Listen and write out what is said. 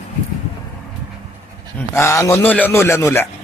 ആ, ഒന്നുമില്ല ഒന്നുമില്ല ഒന്നുമില്ല.